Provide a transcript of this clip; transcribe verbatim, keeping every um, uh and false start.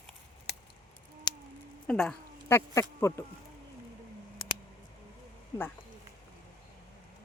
കണ്ടാ, ടക്ക് ടക്ക് പൊട്ടും. കണ്ടാ.